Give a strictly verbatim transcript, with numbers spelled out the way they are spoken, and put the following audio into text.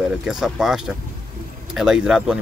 Galera, que essa pasta, ela hidrata o animal.